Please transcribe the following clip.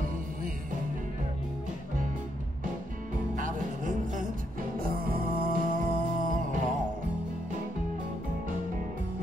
Out in the moonlight alone.